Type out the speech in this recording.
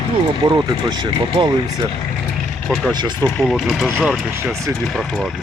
Ну, обороти то ще побалуємося. Пока сейчас то холодно, то жарко, сейчас сьогодні прохладно.